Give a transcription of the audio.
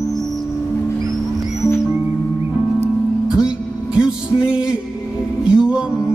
Kõik just nii ju on.